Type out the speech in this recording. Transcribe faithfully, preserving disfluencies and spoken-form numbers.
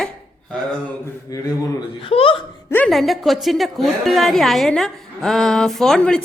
ആരാ നോക്ക്, video call വിളിച്ചു. ഓ, ഇതുണ്ട് എന്റെ കൊച്ചിന്റെ കൂട്ടുകാരി അയന ആ, ഫോൺ വിളിച്ച്.